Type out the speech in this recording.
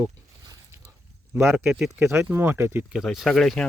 बारक्या तितक्याच आहेत, मोठ्या तितक्याच आहेत, सगळ्या शेंगा.